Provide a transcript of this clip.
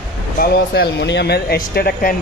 ভালো আছে, অ্যালুমিনিয়ামের স্টেট একটা।